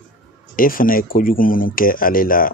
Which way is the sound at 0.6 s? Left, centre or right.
Left.